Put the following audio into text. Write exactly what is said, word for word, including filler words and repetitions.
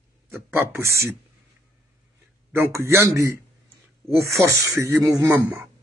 C'est pas possible. Donc yandi wo force fi yi mouvement ma.